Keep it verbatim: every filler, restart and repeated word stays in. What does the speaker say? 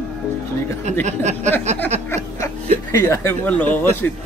Slik at jeg får lov å sitte.